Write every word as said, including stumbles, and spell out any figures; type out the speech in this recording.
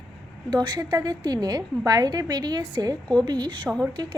দশের দাগের তিনে বাইরে বেরিয়ে এসে কবি শহরকে।